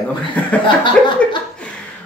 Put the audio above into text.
No.